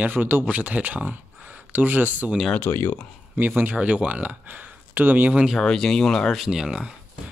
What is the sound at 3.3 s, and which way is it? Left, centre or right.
Speech, right.